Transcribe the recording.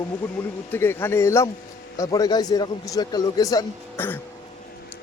মুকুটমণিপুর থেকে এখানে এলাম, তারপরে গাইস এরকম কিছু একটা লোকেশন।